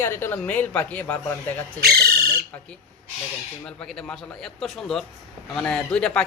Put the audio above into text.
আর এটা হলো মেল পাখি, বারবার আমি দেখাচ্ছি যে এটা কিন্তু মেল পাখি। দেখেন ফিমেল পাখিটা মাশাআল্লাহ এত সুন্দর, মানে দুইটা পাখি।